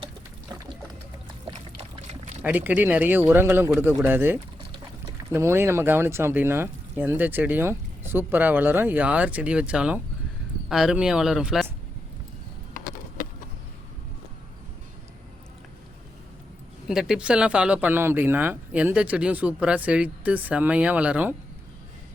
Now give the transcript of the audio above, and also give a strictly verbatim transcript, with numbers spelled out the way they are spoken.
அடிக்கடி நிறைய உரங்களும் கொடுக்கக்கூடாது. இந்த மூணையும் நம்ம கவனித்தோம் அப்படின்னா எந்த செடியும் சூப்பராக வளரும். யார் செடி வச்சாலும் அருமையாக வளரும். ஃப்ளஸ் இந்த டிப்ஸ் எல்லாம் ஃபாலோ பண்ணோம் அப்படின்னா எந்த செடியும் சூப்பராக செழித்து செம்மையாக வளரும்.